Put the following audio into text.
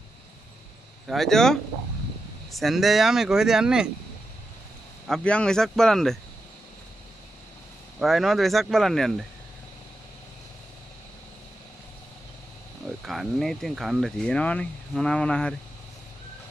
රාජෝ සැන්දෑ යාමේ කොහෙද යන්නේ? අපි යන් වෙසක් බලන්න. ඔයා එනවද වෙසක් බලන්න යන්න? ඔය කන්නේ ඉතින් කන්න තියෙනවනේ මොනා මොනා හරි.